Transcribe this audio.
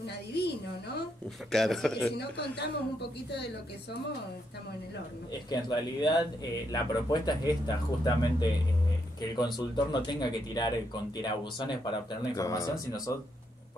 Un adivino, ¿no? Claro. Así que si no contamos un poquito de lo que somos, estamos en el horno. Es que en realidad la propuesta es esta, justamente, que el consultor no tenga que tirar con tirabuzones para obtener la información, sino nosotros.